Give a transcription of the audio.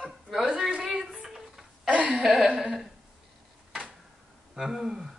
Rosary beads?